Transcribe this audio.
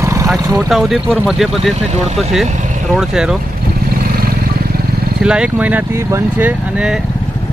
આ છોટાઉદેપુર મધ્યપ્રદેશને જોડતો છે રોડ શહેરો. છેલ્લા એક મહિનાથી બંધ છે અને.